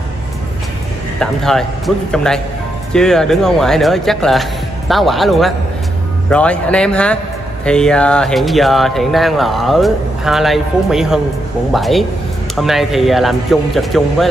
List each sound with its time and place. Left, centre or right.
1.2 s speech: centre